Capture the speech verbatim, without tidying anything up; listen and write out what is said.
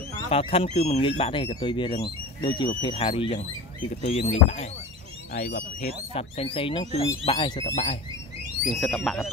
Falcon គឺមិនងាយបាក់ទេកន្ទុយវារឹងដូចជាប្រភេទ Harry អញ្ចឹងគឺកន្ទុយវាមិនងាយបាក់ទេហើយបើប្រភេទសត្វផ្សេងៗហ្នឹងគឺបាក់ហើយសុទ្ធតែបាក់ហើយជាងសុទ្ធតែបាក់។